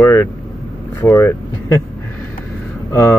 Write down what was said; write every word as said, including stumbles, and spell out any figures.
Word for it. um,